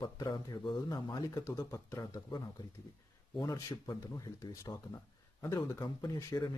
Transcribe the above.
ಪತ್ರ ಅಂತ ಹೇಳ್ಬೋದು. ಅದನ್ನ ಮಾಲೀಕತ್ವದ ಪತ್ರ ಅಂತ ಕೂಡ ನಾವು ಕರಿತೀವಿ, ಓನರ್ಶಿಪ್ ಅಂತಾನೂ ಹೇಳ್ತೀವಿ ಸ್ಟಾಕ್ನ. ಅಂದ್ರೆ ಒಂದು ಕಂಪನಿಯ ಶೇರನ್ನು.